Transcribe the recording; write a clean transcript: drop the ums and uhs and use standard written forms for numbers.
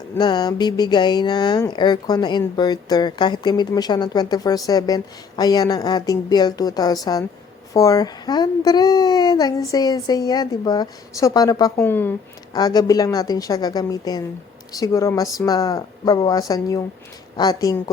Na bibigay ng aircon na inverter. Kahit gamitin mo siya ng 24/7, ayan ang ating bill, 2,400. Ang saya-saya, di ba? So, paano pa kung gabi lang natin siya gagamitin? Siguro mas mababawasan yung ating